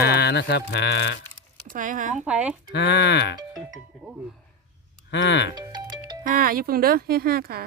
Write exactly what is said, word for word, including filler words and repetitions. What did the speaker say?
านะครับห้า ใช่ค่ะ ของไผ ห้า ห้า ห้าอย่าเพิ่งเด้อให้ห้าค่ะ